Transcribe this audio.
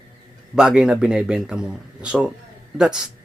bagay na binebenta mo. So, that's